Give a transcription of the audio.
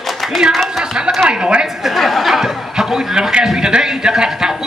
Ni ha'u sasán la kai, não é? Ha'u ida na makes ida de'it, ida ka tau.